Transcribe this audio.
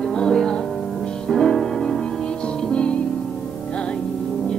Moja uściśnij, daj mnie.